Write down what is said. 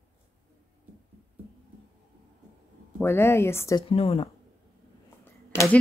ولا يستثنون. هذه.